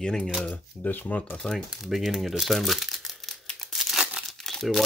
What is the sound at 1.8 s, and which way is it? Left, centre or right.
Speech, centre.